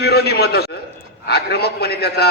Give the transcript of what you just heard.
विरोधी मत असं आक्रमकपणे त्याचा.